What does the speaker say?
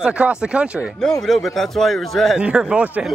It's across the country. No, no, but that's why it was red. You're bullshitting.